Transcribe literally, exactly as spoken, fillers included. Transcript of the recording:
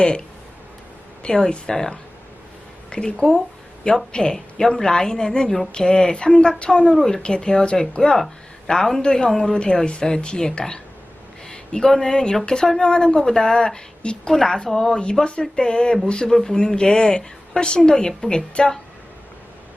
되어 있어요. 그리고 옆에, 옆 라인에는 이렇게 삼각천으로 이렇게 되어져 있고요. 라운드형으로 되어 있어요. 뒤에가. 이거는 이렇게 설명하는 것보다 입고 나서 입었을 때의 모습을 보는 게 훨씬 더 예쁘겠죠?